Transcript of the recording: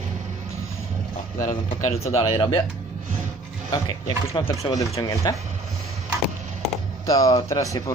O, zaraz wam pokażę, co dalej robię. Ok, jak już mam te przewody wyciągnięte, to teraz je po